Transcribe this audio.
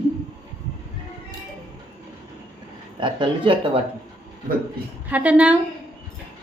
একটা লিচু একটা বাটি ভর্তি। হাতে নাও।